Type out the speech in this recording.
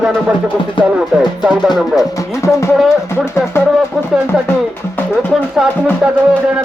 नंबरची कुस्ती चालू होत आहे, 14 नंबर. इथून पुढे पुढच्या सर्व कुस्त्यांसाठी एकूण 7 मिनिटाचा वेळ देण्यात.